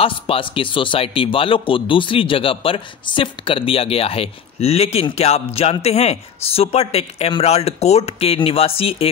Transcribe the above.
आसपास की सोसाइटी वालों को दूसरी जगह पर शिफ्ट कर दिया गया है। लेकिन क्या आप जानते हैं, Supertech emerald court के निवासी